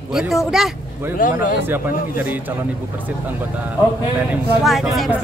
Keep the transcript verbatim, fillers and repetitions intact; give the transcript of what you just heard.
Gitu, udah. Bu Ayu, gimana kesiapannya nih jadi calon ibu Persit anggota T N I? Wah, itu saya.